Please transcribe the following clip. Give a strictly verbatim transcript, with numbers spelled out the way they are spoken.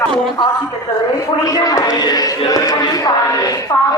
ஆசி பெற்றவரே. புனித மரியே, இறைவனின் தாயே. பாவ.